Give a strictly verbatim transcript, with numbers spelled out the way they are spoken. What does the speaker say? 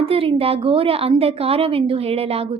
ಆದ್ದರಿಂದ ಘೋರ ಅಂಧಕಾರವೆಂದು ಹೇಳಲಾಗುತ್ತದೆ.